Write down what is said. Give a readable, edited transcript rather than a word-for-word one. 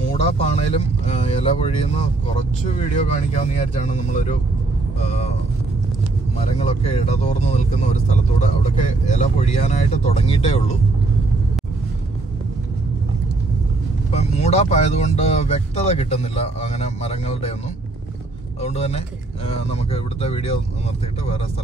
മൂടാപ്പാണേലും ഇല പൊഴിയുന്ന കുറച്ച് വീഡിയോ കാണിക്കാമെന്ന് വിചാരിച്ചാണ് നമ്മളൊരു മരങ്ങളൊക്കെ ഇടതോർന്ന് നിൽക്കുന്ന ഒരു സ്ഥലത്തൂടെ അവിടെയൊക്കെ ഇല പൊഴിയാനായിട്ട് തുടങ്ങിയിട്ടേ ഉള്ളൂ. ഇപ്പം മൂടാപ്പായതുകൊണ്ട് വ്യക്തത കിട്ടുന്നില്ല അങ്ങനെ മരങ്ങളുടെ ഒന്നും. അതുകൊണ്ട് തന്നെ നമുക്ക് ഇവിടുത്തെ വീഡിയോ നിർത്തിയിട്ട് വേറെ സ്ഥലം.